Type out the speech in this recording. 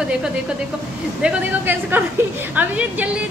देखो देखो देखो देखो देखो कैसे कर रही। अभिजीत जल्दी।